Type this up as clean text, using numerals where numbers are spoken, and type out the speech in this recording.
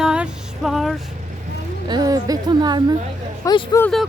Var. Betonarme. Hoş bulduk.